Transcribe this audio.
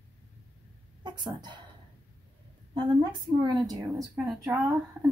Excellent. Now the next thing we're going to do is we're going to draw an